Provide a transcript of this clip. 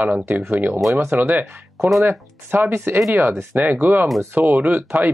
なんていうふうに思いますので、このね、サービスエリアですね、グアム、ソウル、台